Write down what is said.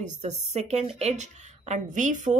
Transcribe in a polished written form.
is the second edge and V4